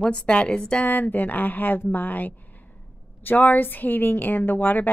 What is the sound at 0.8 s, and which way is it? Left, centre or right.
A woman's voice, left.